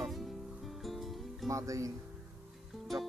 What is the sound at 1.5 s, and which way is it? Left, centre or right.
Speech, right.